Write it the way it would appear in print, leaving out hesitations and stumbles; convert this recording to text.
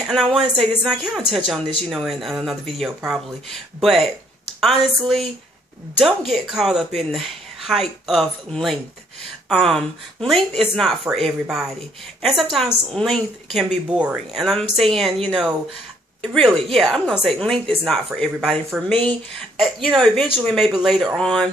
And I want to say this, and I kind of touch on this, you know, in another video probably, but honestly, don't get caught up in the hype of length. Length is not for everybody. And sometimes length can be boring. And I'm saying, you know, really, yeah, I'm going to say length is not for everybody. And for me, you know, eventually, maybe later on,